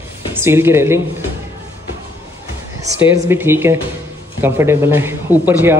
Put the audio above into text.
Steel की railing, stairs भी ठीक है, कंफर्टेबल है। ऊपर ये।